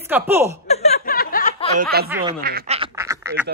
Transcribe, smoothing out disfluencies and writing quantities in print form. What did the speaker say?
Escapou! Ela tá zoando, né? Ele tá